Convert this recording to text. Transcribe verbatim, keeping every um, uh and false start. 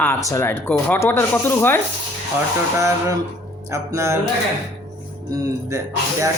আচ্ছা, right. Hot water কতটুকু হয়? হট ওয়াটার আপনার উম, দে- দেড়।